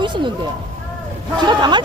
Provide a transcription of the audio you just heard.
있었는데. 제가 당할.